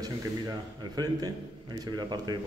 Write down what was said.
Que mira al frente, ahí se ve la parte de